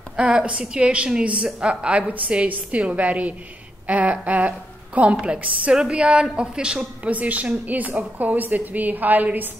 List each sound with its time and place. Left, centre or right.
0.1 s a woman's voice: centre
7.1 s a woman's voice: right